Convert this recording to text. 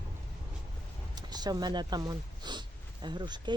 Ще в мене там он грушки.